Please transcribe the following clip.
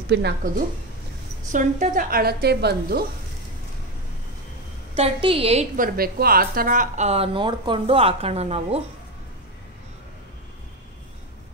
Pin ಹಾಕೋದು. ಸೊಂಟದ ಅಳತೆ ಬಂದು 38 ಬರಬೇಕು. ಆ ಥರ ನೋಡಿಕೊಂಡು ಹಾಕೋಣ ನಾವು.